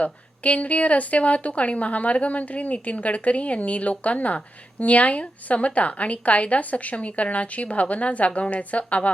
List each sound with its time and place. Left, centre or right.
0.0 s speech: left